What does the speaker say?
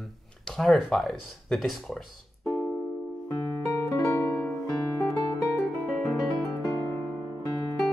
Clarifies the discourse.